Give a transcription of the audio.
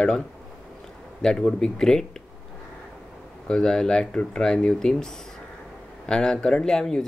Add-on. That would be great because I like to try new themes. And currently I'm using